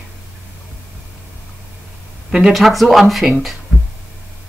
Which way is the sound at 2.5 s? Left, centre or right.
Centre.